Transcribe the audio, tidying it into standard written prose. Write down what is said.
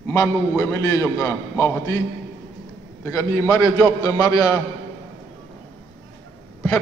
Man u MLA yong ka Mawhati. Tæ kani mar ya jop, tæ mar ya phet.